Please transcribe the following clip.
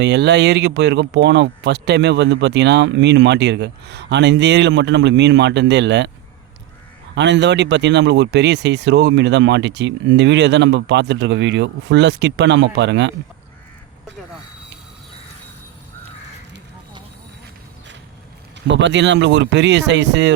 எல்லா ஏரிக்கும் போயிருக்கோம். போன ஃபஸ்ட் டைமே வந்து பார்த்திங்கன்னா மீன் மாட்டியிருக்கு. ஆனால் இந்த ஏரியில் மட்டும் நம்மளுக்கு மீன் மாட்டுனதே இல்லை. ஆனால் இந்த வாட்டி பார்த்திங்கன்னா நம்மளுக்கு ஒரு பெரிய சைஸ் ரோகு மீன் தான் மாட்டுச்சு. இந்த வீடியோ தான் நம்ம பார்த்துட்ருக்க வீடியோ. ஃபுல்லாக ஸ்கிப் பண்ணாமல் பாருங்கள். இப்போ பார்த்திங்கன்னா நம்மளுக்கு ஒரு பெரிய சைஸு.